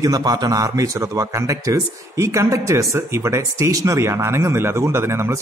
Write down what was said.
പാർട്ടാണ് ആർമേച്ചർ അഥവാ കണ്ടക്ടേഴ്സ്. ഈ കണ്ടക്ടേഴ്സ് ഇവിടെ സ്റ്റേഷനറി ആണ്, അനങ്ങുന്നില്ല. അതുകൊണ്ട് അതിനെ നമ്മൾ